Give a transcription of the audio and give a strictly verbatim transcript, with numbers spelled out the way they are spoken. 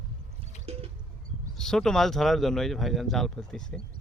ছোট মাছ ধরার জন্য এই যে ভাইজান জাল ফেলতেছে।